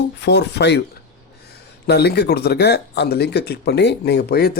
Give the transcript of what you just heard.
45 நான் லிங்க்கு கொடுத்துருக்கேன். அந்த லிங்கை கிளிக் பண்ணி நீங்கள் போய்.